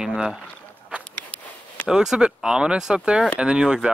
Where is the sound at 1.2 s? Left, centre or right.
Left.